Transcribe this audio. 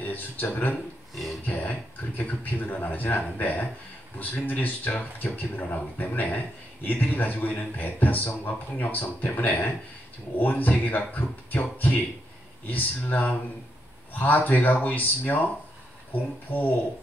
숫자들은 이렇게 그렇게 급히 늘어나진 않은데 무슬림들의 숫자가 급격히 늘어나기 때문에 이들이 가지고 있는 배타성과 폭력성 때문에 지금 온 세계가 급격히 이슬람화 돼가고 있으며 공포.